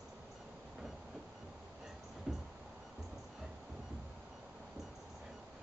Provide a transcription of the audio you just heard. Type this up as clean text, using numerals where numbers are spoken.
(no speech)